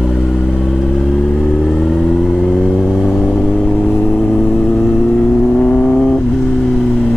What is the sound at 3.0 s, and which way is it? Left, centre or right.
Vehicle, centre.